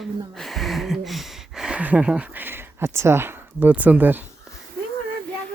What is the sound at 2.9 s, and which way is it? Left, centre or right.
Speech, right.